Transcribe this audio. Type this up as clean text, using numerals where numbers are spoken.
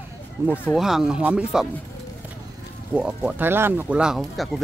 Một số hàng hóa mỹ phẩm của Thái Lan và của Lào, cả của Việt.